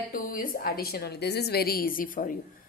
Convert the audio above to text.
2 is addition only. This is very easy for you.